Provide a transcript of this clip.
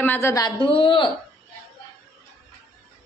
माझा दादू.